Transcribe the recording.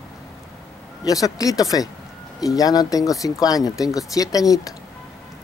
Yo soy Clitofe y ya no tengo 5 años, tengo 7 añitos.